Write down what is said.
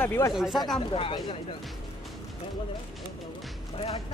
कैसा काम करता है?